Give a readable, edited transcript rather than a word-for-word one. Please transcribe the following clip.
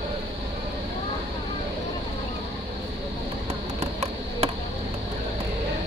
(no speech)